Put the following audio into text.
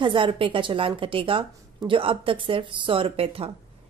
1000 रुपये का चालान कटेगा, जो अब तक सिर्फ 100 रुपये था।